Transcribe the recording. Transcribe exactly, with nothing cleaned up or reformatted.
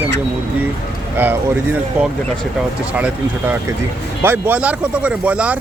যে মুরগি original cock যেটা, সেটা হচ্ছে সাড়ে তিনশো টাকা কেজি। ভাই, ব্রয়লার কত করে ব্রয়লার?